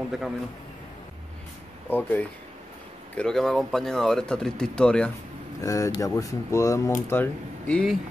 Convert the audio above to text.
De camino. Ok, quiero que me acompañen a ver esta triste historia. Ya por fin puedo desmontar y